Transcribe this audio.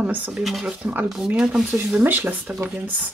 Sobie może w tym albumie, ja tam coś wymyślę z tego, więc.